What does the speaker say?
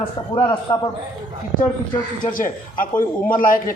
પૂરા રસ્તા પર કીચડ કીચડ કીચડ છે. આ કોઈ ઉંમરલાયક.